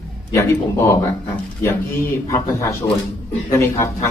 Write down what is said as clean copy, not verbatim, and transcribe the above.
อย่างที่ผมบอกอะอย่างที่พรรคประชาชนใช่ไหมครับทาง